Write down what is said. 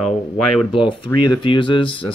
Why it would blow three of the fuses.